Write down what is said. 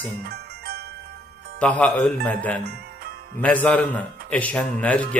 Daha ölmeden mezarını eşenler.